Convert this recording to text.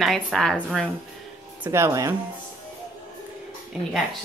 Nice size room to go in. And you got